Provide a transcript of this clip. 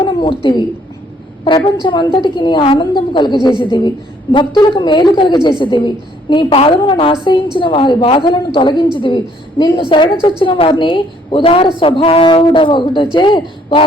మూర్తివి. ప్రపంచమంతటికి నీ ఆనందము కలుగజేసేదివి, భక్తులకు మేలు కలుగజేసేదివి. నీ పాదములను ఆశ్రయించిన వారి బాధలను తొలగించితివి. నిన్ను శరణుచొచ్చిన వారిని ఉదార స్వభావుడవగుటచే వారి.